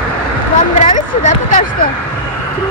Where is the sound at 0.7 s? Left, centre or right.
Left.